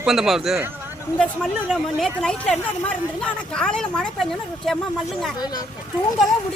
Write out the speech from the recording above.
எப்போ வருது? இந்த ஸ்மெல்லு நேற்று நைட்ல இருந்து அது மாதிரி இருந்துருங்க. ஆனால் காலையில் மழை பெஞ்சோன்னா செம்ம மல்லுங்க, தூங்கவே முடியல.